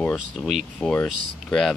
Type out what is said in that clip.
Force, weak force, gravity.